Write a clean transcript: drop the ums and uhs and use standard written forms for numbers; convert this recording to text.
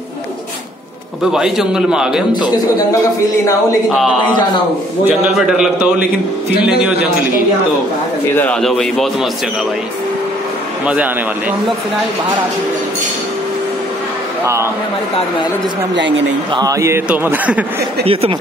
अबे भाई जंगल में आ गए हम तो। किसी को जंगल का फील लेना हो लेकिन जंगल नहीं जाना हो, जंगल में डर लगता हो लेकिन फील लेनी हो जंगल की, तो इधर आ जाओ भाई, बहुत मस्त जगह भाई, मजे आने वाले हैं। तो हम लोग फिलहाल बाहर आ चुके हैं। हाँ, हमारे ताजमहल है जिसमें हम जाएंगे नहीं। हाँ ये तो मतलब।